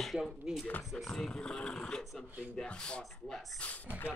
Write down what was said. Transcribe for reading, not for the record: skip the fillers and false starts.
Don't need it, so save your money and get something that costs less. Now,